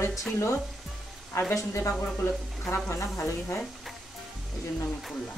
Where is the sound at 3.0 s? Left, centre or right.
Left.